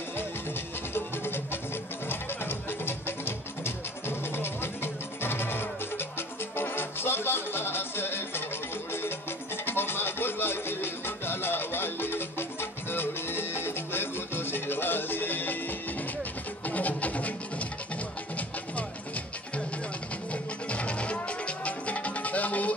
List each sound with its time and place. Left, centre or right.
0.9 s music: left
9.7 s music: left
16.6 s music: left
20.6 s music: left